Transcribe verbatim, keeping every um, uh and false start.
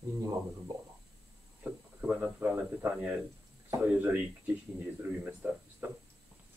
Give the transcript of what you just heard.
Nie, nie mamy wyboru. To chyba naturalne pytanie, co jeżeli gdzieś indziej zrobimy start i stop?